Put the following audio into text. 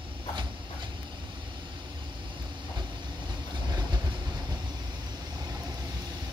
(no speech)